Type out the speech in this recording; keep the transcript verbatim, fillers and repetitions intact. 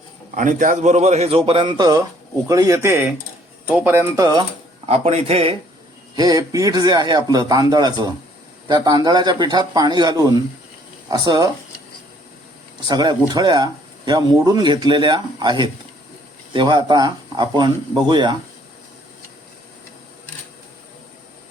आणि त्याचबरोबर हे जोपर्यंत उकळी येते तोपर्यंत आपण इथे हे पीठ जे आहे आपलं तांदळाचं, त्या तांदळाच्या पिठात पाणी घालून असं सगळ्या गुठळ्या ह्या मोडून घेतलेल्या आहेत. तेव्हा आता आपण बघूया.